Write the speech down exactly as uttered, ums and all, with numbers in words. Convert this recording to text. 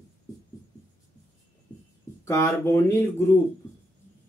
carbonyl group.